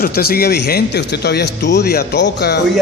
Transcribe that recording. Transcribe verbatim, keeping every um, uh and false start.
Usted sigue vigente, usted todavía estudia, toca. Oye.